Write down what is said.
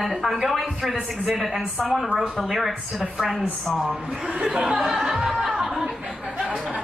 And I'm going through this exhibit and someone wrote the lyrics to the Friends song.